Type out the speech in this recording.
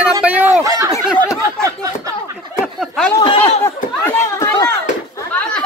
Ang bayo. Halo, halo. Halo, halo.